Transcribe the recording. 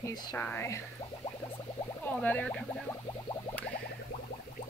He's shy. Look at this, all that air coming out.